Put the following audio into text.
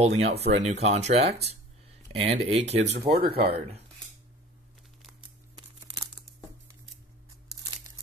Holding out for a new contract and a Kids Reporter card.